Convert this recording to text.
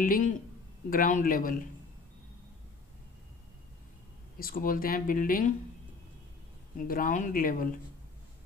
Building ground level, इसको बोलते हैं building ground level.